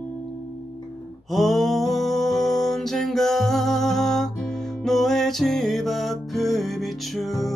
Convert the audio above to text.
언젠가 너의 집 앞을 비추.